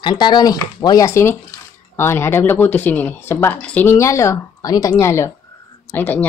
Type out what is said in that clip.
Antara ni, wayar sini. Ha, ni ada benda putus sini ni. Sebab sini nyala. Ha, ni tak nyala. Ha, ni tak nyala.